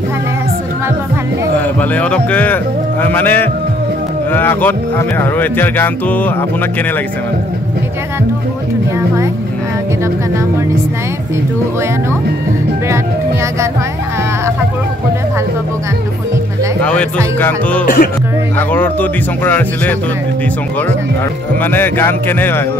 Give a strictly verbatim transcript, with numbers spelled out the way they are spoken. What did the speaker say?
ভালে আছো, তোমালোকৰ ভালনে? ভালে। অদকে মানে আগত আমি আৰু এতিয়াৰ গানটো আপোনাক কেনে লাগিছে মানে? এতিয়া গানটো বহুত ধুনীয়া হয়, গেটআপ কানামৰ নিচিনাই এইটো অয়ানো বিৰাট ধুনীয়া গান হয়। আশা কৰোঁ সকলোৱে ভাল পাব গানটো শুনি পেলাই। আৰু এইটো গানটো আগৰটো ডি শংকৰ আছিলে, এইটো ডি শংকৰ। আৰু মানে গান কেনে?